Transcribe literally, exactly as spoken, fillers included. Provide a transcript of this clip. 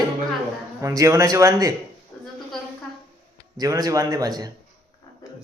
खा आता. मग जेवणाचे वांदे. तुझं तू करून खा. जेवणाचे वांदे माझे. खा करून.